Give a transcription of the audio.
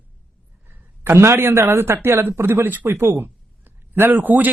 കണ്ണാടി എന്താണ്? അത് തട്ടിയാൽ അത് പ്രതിഫലിച്ചു പോയി പോകും. എന്നാൽ ഒരു കൂജ.